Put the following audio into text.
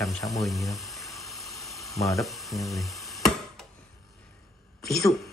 160 như đó. MW nha quý vị. Ví dụ.